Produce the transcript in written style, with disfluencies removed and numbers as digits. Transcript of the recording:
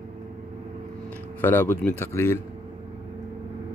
فلا بد من تقليل.